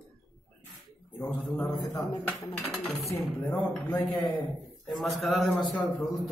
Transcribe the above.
Y vamos a hacer una receta simple, ¿no? No hay que enmascarar demasiado el producto.